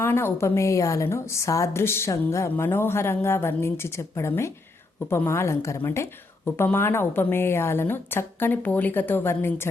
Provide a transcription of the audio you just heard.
ఉపమేయాలను సాదృశ్యంగా మనోహరంగా వర్ణించి చెప్పడమే ఉపమాలంకారం. అంటే ఉపమాన ఉపమేయాలను చక్కని పోలికతో వర్ణించడం.